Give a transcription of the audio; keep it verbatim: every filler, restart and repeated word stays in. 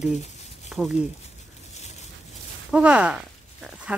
우리 복이. 복아.